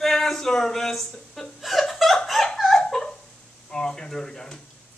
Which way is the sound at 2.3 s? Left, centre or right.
Centre.